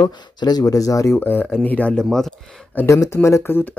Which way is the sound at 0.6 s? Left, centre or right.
Left.